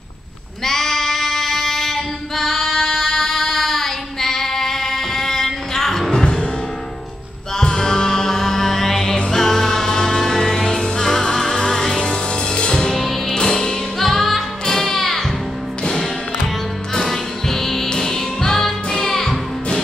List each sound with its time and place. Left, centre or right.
0.7 s female singing: centre
7.5 s music: centre
13.0 s music: centre
17.0 s music: centre